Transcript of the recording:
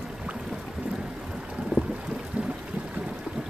(no speech)